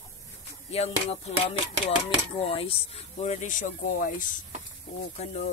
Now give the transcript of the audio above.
Yang mga palami-palami, guys. Mura din siya, guys. Oh, kano.